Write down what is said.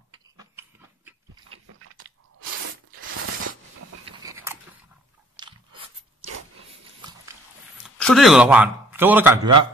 吃这个的话，给我的感觉。